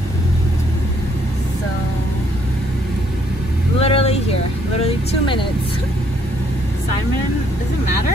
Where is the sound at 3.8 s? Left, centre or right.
Centre.